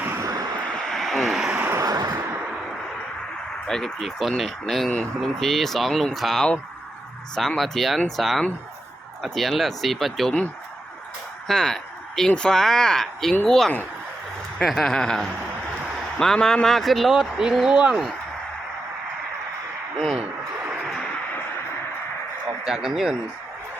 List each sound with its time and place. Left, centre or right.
0.2 s vehicle: right
0.7 s vehicle: centre
1.7 s a sound: right
3.7 s speech: centre
11.4 s speech: centre
22.6 s speech: centre